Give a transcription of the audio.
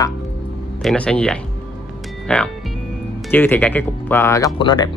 Đó, thì nó sẽ như vậy, thấy không? Chứ thì cái cục gốc của nó đẹp.